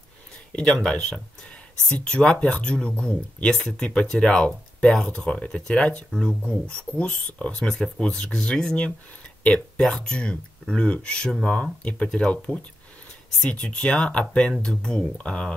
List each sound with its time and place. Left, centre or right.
0.5 s speech: centre